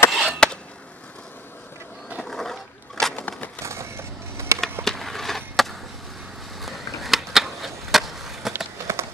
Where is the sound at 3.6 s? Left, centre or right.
Right.